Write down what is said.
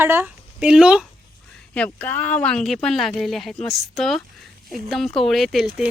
पिल्लू, हे का वांगे पण लागलेले आहेत मस्त एकदम कवळे तेलतेल.